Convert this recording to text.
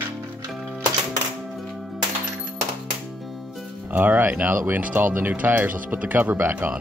All right, now that we installed the new tires, let's put the cover back on.